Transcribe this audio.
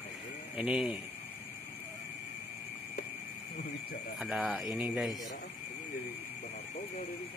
Ini ada ini guys.